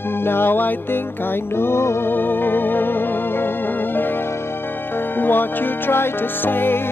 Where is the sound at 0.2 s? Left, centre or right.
Left.